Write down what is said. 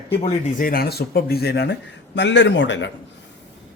അടിപൊളി ഡിസൈനാണ്, സൂപ്പർ ഡിസൈനാണ്, നല്ലൊരു മോഡലാണ്.